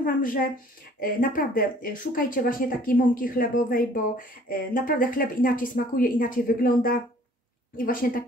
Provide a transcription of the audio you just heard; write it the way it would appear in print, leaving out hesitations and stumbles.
Wam, że naprawdę szukajcie właśnie takiej mąki chlebowej, bo naprawdę chleb inaczej smakuje, inaczej wygląda. I właśnie